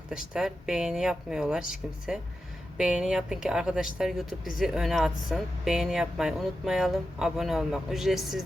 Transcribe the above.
Arkadaşlar, beğeni yapmıyorlar hiç kimse. Beğeni yapın ki arkadaşlar, YouTube bizi öne atsın. Beğeni yapmayı unutmayalım. Abone olmak ücretsiz.